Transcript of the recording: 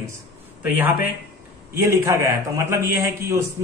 तो यहाँ पे ये लिखा गया है, तो मतलब ये है कि